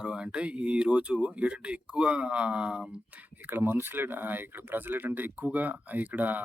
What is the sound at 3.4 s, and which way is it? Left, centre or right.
Speech, right.